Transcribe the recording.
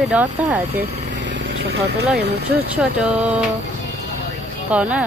Đó ta hả chị? Họ tôi lo một chút cho còn á.